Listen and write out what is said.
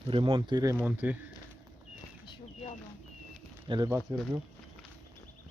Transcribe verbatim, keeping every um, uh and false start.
Remonty, remonty. Się objadłam. Elewację robią?